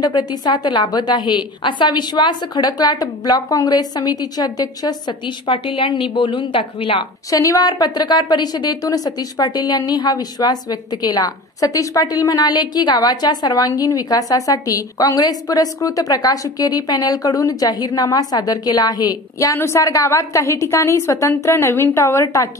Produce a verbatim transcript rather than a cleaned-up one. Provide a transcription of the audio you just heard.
प्रतिसाद लाभत आहे, असा विश्वास खडकलाट ब्लॉक काँग्रेस समितीचे अध्यक्ष सतीश पाटील यांनी बोलून दाखविला. शनिवार पत्रकार परिषदेतून सतीश पाटील यांनी हा विश्वास व्यक्त केला. सतीश पाटील म्हणाले की गावाच्या सर्वांगीण विकासासाठी काँग्रेस पुरस्कृत प्रकाश हुक्केरी पॅनलकडून जाहीरनामा सादर केला आहे. यानुसार गावात काही ठिकाणी स्वतंत्र नवीन टॉवर टाकी.